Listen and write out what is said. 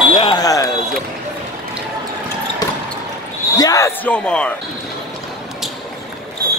Yes. Yes, Jomar.